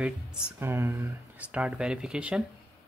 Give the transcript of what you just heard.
It's start verification.